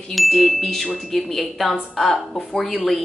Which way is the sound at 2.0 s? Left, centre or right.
Left.